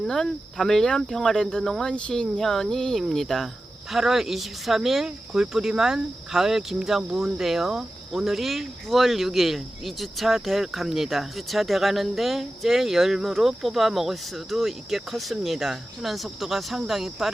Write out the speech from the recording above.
있는 다물련 평화랜드 농원 신현희입니다. 8월 23일 골뿌리만 가을 김장 무인데요. 오늘이 9월 6일 2주차 돼 갑니다. 2주차 돼 가는데 이제 열무로 뽑아 먹을 수도 있게 컸습니다. 크는 속도가 상당히